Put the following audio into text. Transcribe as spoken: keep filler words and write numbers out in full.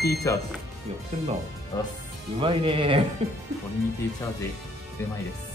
ティチャージ。やってんな。あっす。うまいね。トリニティチャージ、うまいです。